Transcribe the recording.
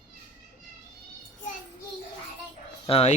हां.